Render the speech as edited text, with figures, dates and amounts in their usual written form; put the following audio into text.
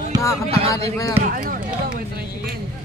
Nakakatanghali pa yan. Ano, di ba may tricycle?